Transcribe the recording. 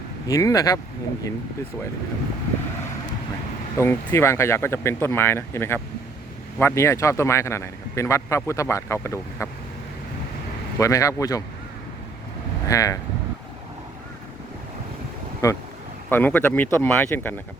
หินนะครับหินที่สวยเลยนะครับ ตรงที่วางขยะก็จะเป็นต้นไม้นะเห็นไหมครับ วัดนี้ชอบต้นไม้ขนาดไหนนะครับเป็นวัดพระพุทธบาทเขากระโดงนะครับ สวยไหมครับคุณผู้ชม นู่นฝั่งนู้นก็จะมีต้นไม้เช่นกันนะครับ